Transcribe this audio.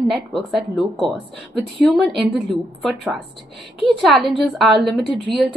Networks at low cost with human in the loop for trust. Key challenges are limited real